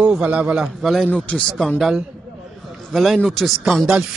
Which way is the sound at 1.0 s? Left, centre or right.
Centre.